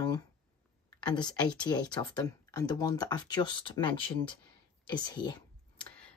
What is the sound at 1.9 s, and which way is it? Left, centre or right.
Speech, centre.